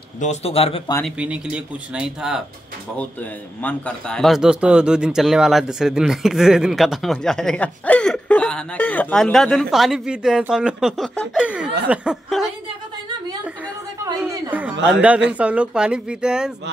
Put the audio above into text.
दोस्तों घर पे पानी पीने के लिए कुछ नहीं था, बहुत मन करता है। बस दोस्तों 2 दिन चलने वाला है, दूसरे दिन नहीं, दूसरे दिन खत्म हो जाएगा। अंधाधुन पानी पीते हैं सब लोग। अंधाधुन सब लोग पानी पीते हैं।